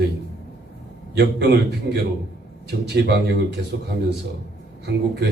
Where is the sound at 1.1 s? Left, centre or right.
Right.